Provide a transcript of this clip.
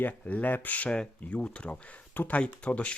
Lepsze jutro. Tutaj to doświadczenie.